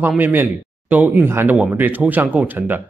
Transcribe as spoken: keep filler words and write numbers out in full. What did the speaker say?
方面面里都蕴含着我们对抽象构成的。